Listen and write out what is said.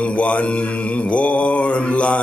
One warm light.